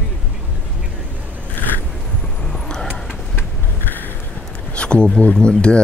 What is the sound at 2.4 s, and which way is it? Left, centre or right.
Vehicle, centre.